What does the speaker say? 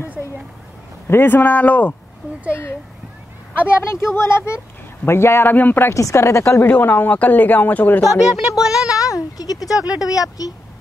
चाहिए। रील्स बना लो। मुझे चाहिए। अभी आपने क्यों बोला फिर? भैया यार अभी हम प्रैक्टिस कर रहे थे, कल वीडियो बनाऊंगा, कल लेके आऊंगा चॉकलेट। तो अभी आपने बोला ना कि कितनी चॉकलेट हुई आपकी।